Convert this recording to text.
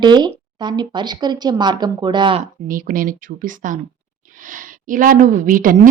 దాన్ని పరిష్కరించే మార్గం కూడా నీకు నేను చూపిస్తాను. ఇలా నువ్వు వీటన్ని.